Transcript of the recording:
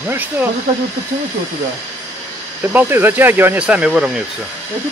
Ну и что? Может, как-нибудь подтянуть его туда? Ты болты затягивай, они сами выровняются.